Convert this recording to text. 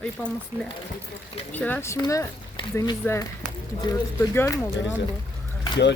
Ayıp olmasın diye. Bir şeyler. Şimdi denize gidiyoruz. Göl mü oluyor lan bu? Göl.